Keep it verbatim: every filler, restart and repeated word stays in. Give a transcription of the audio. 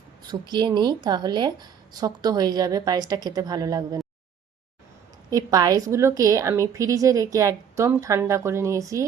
শুকিয়ে নিই, তাহলে শক্ত হয়ে যাবে, পায়েসটা খেতে ভালো লাগবে না। এই পায়েসগুলোকে আমি ফ্রিজে রেখে একদম ঠান্ডা করে নিয়েছি।